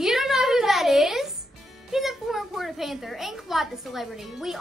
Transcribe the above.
You don't know who that is? He's a former Porter Panther and quite the celebrity. We